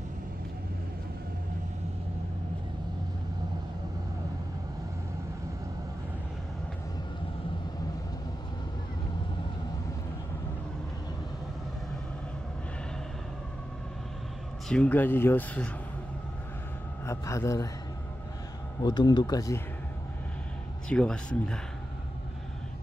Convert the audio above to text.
지금까지 여수 앞바다 오동도까지 찍어봤습니다.